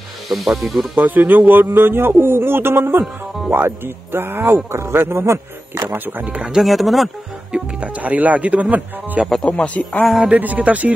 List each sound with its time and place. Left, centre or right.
0.3 s speech: centre
0.9 s speech: right
4.6 s speech: right
5.9 s speech: right
6.2 s speech: right
6.6 s speech: centre
7.5 s speech: right
9.4 s speech: left
10.4 s speech: right